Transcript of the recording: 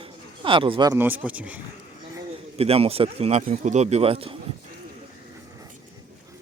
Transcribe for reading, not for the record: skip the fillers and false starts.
А розвернемось потім. Підемо все-таки в напрямку до бювету.